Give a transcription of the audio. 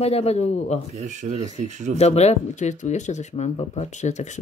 O. Pierwszy wyraz tej krzyżówki. Dobra, tu jeszcze coś mam, popatrzę tak szybko.